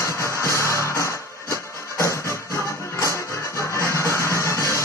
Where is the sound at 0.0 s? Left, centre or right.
Left.